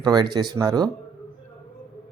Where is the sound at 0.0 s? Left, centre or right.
Centre.